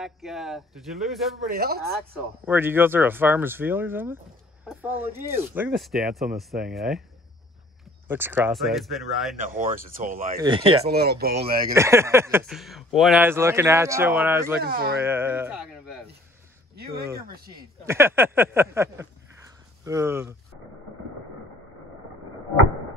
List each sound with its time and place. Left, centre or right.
0.0 s speech: centre
1.5 s speech: right
2.1 s speech: centre
8.1 s speech: centre
9.4 s speech: right
10.4 s speech: centre
10.9 s speech: right
11.7 s speech: centre
14.6 s speech: right
15.0 s speech: centre
16.7 s speech: right
17.8 s speech: centre